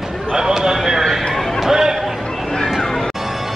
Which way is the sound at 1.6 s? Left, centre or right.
Centre.